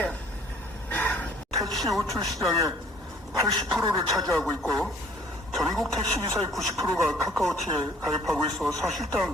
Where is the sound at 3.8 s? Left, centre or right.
Right.